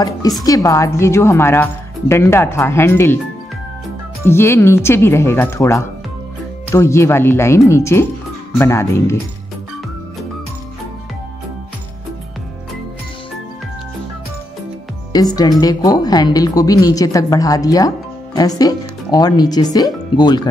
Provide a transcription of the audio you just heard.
और इसके बाद ये जो हमारा डंडा था, हैंडल, ये नीचे भी रहेगा थोड़ा, तो ये वाली लाइन नीचे बना देंगे। इस डंडे को, हैंडल को भी नीचे तक बढ़ा दिया ऐसे, और नीचे से गोल कर।